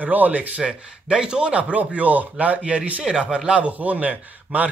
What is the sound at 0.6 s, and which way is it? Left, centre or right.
A man's voice, right.